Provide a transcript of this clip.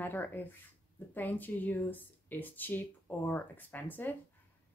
Matter if the paint you use is cheap or expensive.